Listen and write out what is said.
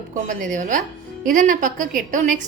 ರುಬ್ಕೊಂಡ್ಬಂದಿದ್ದೀವಲ್ವ, ಇದನ್ನು ಪಕ್ಕಕ್ಕಿಟ್ಟು ನೆಕ್ಸ್ಟ್.